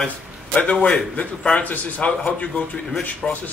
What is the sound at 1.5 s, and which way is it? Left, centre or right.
Speech, left.